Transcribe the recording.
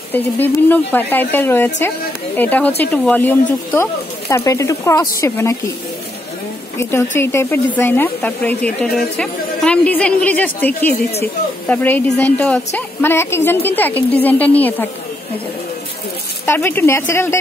তো এই যে বিভিন্ন টাইপের রয়েছে, এটা হচ্ছে একটু ভলিউম যুক্ত, তারপর এটা একটু ক্রস শেপে নাকি, এটা হচ্ছে এই টাইপের ডিজাইনার। তারপরে এই যে এটা রয়েছে, মানে আমি ডিজাইনগুলি জাস্ট দেখিয়ে দিচ্ছি। তারপরে এই ডিজাইনটাও আছে, মানে এক একজন কিন্তু এক এক ডিজাইনটা নিয়ে থাকে। তারপর একটু ন্যাচারাল।